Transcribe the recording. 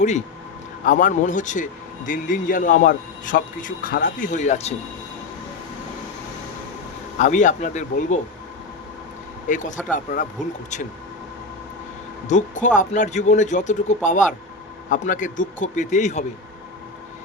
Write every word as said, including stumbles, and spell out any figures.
করি, আমার মনে হচ্ছে দিন দিন যেন আমার সব কিছু খারাপই হয়ে যাচ্ছে। আমি আপনাদের বলবো, এই কথাটা আপনারা ভুল করছেন। দুঃখ আপনার জীবনে যতটুকু পাওয়ার, আপনাকে দুঃখ পেতেই হবে।